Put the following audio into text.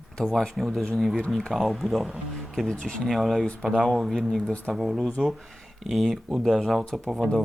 To właśnie uderzenie wirnika o obudowę. Kiedy ciśnienie oleju spadało, wirnik dostawał luzu i uderzał, co powodowało